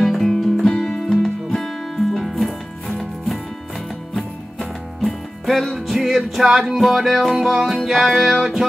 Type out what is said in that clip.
Pel ciil caaji mboɗe o mbon jawe o.